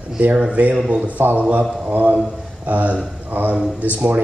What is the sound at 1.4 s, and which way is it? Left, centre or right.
Speech, right.